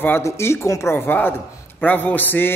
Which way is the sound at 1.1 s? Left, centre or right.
Left.